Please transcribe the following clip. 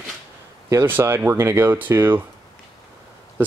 The other side, we're going to go to the